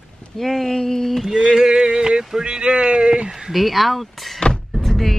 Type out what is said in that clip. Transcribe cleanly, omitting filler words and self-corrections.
Yay! Yay! Pretty day! Day out today.